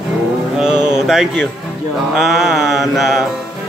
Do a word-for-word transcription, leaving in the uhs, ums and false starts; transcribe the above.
Oh, thank you. Anna.